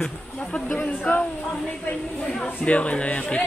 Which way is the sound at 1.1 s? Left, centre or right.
Left.